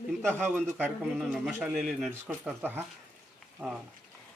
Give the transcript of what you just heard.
ಇಂತಹ ಒಂದು ಕಾರ್ಯಕ್ರಮವನ್ನು ನಮ್ಮ ಶಾಲೆಯಲ್ಲಿ ನಡೆಸಿಕೊಟ್ಟಂತಹ.